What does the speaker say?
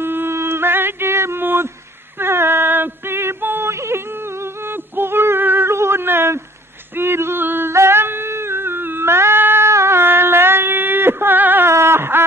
النجم الثاقب. إن كل نفس لما عليها.